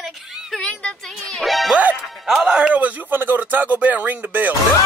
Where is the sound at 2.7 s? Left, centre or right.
Right.